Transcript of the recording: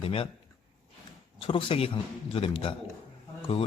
되면 초록색이 강조됩니다. 그리고